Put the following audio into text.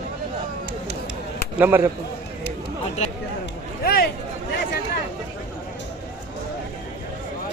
Number చెప్పు.